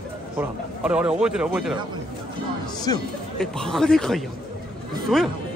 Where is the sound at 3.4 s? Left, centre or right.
Centre.